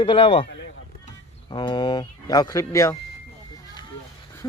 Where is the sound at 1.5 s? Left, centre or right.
Centre.